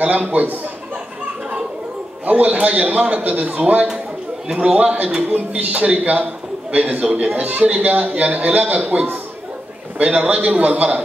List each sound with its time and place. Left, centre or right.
0.0 s a man's voice: right
2.2 s a man's voice: right